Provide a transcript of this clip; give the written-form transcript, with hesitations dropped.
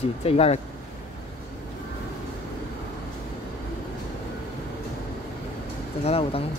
即係而家嘅。陣間咧會等。